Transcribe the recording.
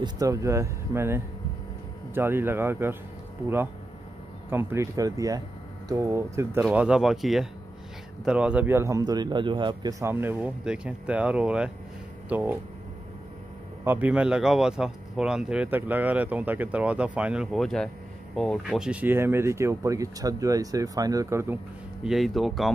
इस तरफ जो है मैंने जाली लगा कर पूरा कंप्लीट कर दिया है। तो सिर्फ दरवाज़ा बाकी है। दरवाज़ा भी अल्हम्दुलिल्लाह जो है आपके सामने वो देखें तैयार हो रहा है। तो अभी मैं लगा हुआ था, थोड़ा अंधेरे तक लगा रहता हूँ ताकि दरवाज़ा फ़ाइनल हो जाए। और कोशिश ये है मेरी कि ऊपर की छत जो है इसे भी फ़ाइनल कर दूँ। यही दो काम।